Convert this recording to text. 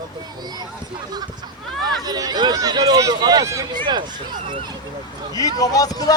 Evet, güzel oldu. Aras genişle. Yiğit o baskılar.